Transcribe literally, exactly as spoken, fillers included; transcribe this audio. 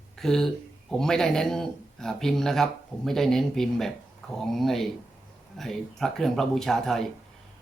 คือผมไม่ได้เน้นพิมพ์นะครับ ผมไม่ได้เน้นพิมพ์แบบของไอ้ ไอ้พระเครื่องพระบูชาไทย